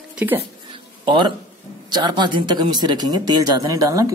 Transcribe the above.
ठीक है। और 4-5 दिन तक हम इसे रखेंगे, तेल ज़्यादा नहीं डालना।